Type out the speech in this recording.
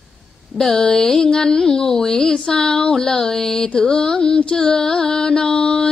Đời ngắn ngủi sao lời thương chưa nói.